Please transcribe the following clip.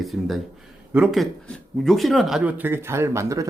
있습니다. 이렇게 욕실은 아주 되게 잘 만들어졌.